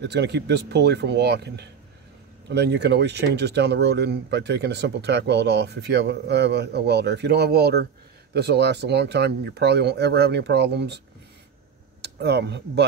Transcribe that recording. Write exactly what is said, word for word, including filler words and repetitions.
It's gonna keep this pulley from walking. And then you can always change this down the road and by taking a simple tack weld off if you have a, have a, a welder. If you don't have a welder, this will last a long time. You probably won't ever have any problems. Um, but